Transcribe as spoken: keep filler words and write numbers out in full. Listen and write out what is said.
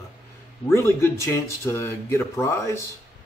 Really good chance to get a prize.